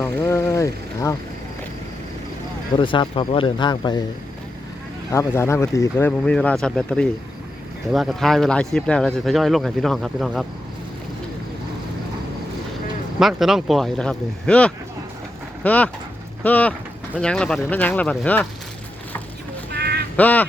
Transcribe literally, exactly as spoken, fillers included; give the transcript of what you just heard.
น้องเอ้ยเอา บริษัทเพราะว่าเดินทางไป ครับอาจารย์นักดนตรีก็เลยบ่มีเวลาชาร์จแบตเตอรี่ แต่ว่าก็ถ่ายเวลาคลิปแล้วแล้วจะทยอยลงให้พี่น้องครับพี่น้องครับ มักแต่น้องปล่อยนะครับนี่เฮ้อ เฮ้อเฮ้อมันหยังระบาดนี่มันหยังระบาดนี่เฮ้อ เฮ้อ